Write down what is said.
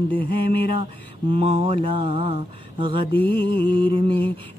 है मेरा मौला गदीर में।